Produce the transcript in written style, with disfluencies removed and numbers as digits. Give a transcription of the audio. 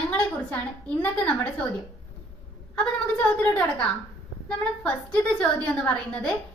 കുറിച്ചാണ് ഇന്നത്തെ നമ്മുടെ ചോദ്യം. അപ്പൊ നമുക്ക് ചോദ്യത്തിലോട്ട് കടക്കാം. നമ്മുടെ ഫസ്റ്റത്തെ ചോദ്യം എന്ന് പറയുന്നത്,